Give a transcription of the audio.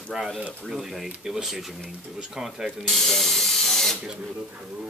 Right up, really. Okay, I see what you mean. It was contacting the inside of the. Look at the rule.